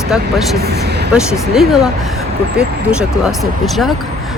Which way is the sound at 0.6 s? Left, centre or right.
Right.